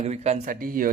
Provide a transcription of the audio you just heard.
नागरिकांसाठी ही.